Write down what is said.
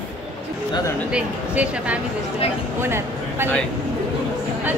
Shesha family restaurant owner.